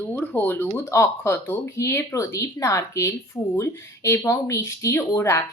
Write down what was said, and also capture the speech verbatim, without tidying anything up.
হলুদ, অক্ষত, ঘিয়ের প্রদীপ, নারকেল, ফুল এবং মিষ্টি ও রাখি।